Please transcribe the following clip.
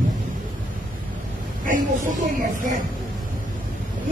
And you must also understand.